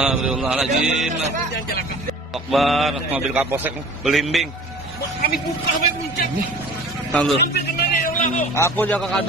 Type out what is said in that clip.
Astagfirullahaladzim. Akbar, mobil Kapolsek belimbing. Kami buka puncak. Halo. Aku jaga.